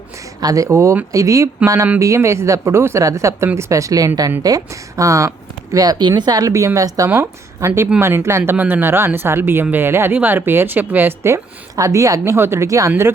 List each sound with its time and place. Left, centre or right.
0.3 s speech: right
5.7 s speech: right
6.4 s a woman's voice: right
7.1 s speech: right
11.8 s speech: right